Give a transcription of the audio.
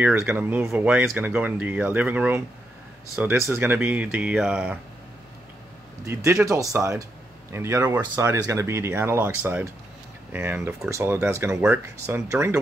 Here is going to move away. It's going to go in the living room. So this is going to be the digital side, and the other side is going to be the analog side. And of course, all of that's going to work. So during the